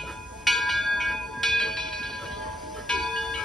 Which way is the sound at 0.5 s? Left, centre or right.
Centre.